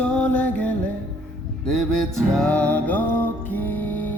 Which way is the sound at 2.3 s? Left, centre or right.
Centre.